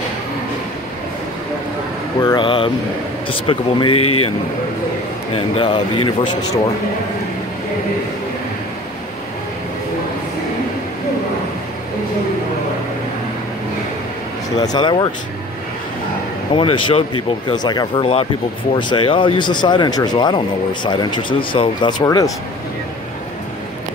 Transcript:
Where Despicable Me and the Universal store. So that's how that works. I wanted to show people because, like, I've heard a lot of people before say, oh, use the side entrance. Well, I don't know where the side entrance is, so that's where it is.